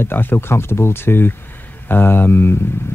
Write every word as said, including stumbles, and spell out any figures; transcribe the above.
I feel comfortable to um,